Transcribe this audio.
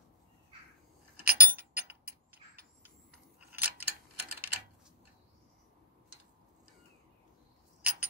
(no speech)